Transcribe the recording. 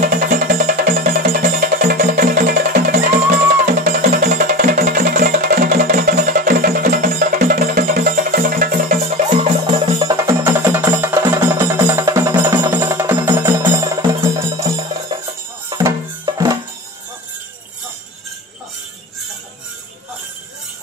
(no speech)